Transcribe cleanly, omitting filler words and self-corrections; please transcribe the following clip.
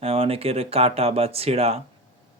অনেকের কাটা বা ছেঁড়া।